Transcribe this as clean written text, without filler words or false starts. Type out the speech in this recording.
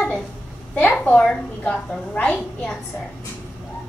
Therefore, we got the right answer.